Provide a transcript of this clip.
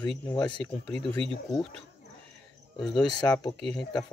O vídeo não vai ser comprido, o vídeo curto. Os dois sapos aqui a gente tá